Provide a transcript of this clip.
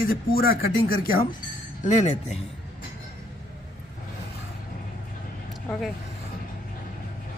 पूरा कटिंग करके हम ले लेते हैं। ओके।